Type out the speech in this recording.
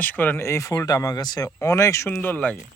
করেন এই ফুলটা আমার কাছে অনেক সুন্দর লাগে।